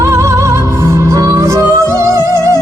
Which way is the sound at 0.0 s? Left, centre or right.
Right.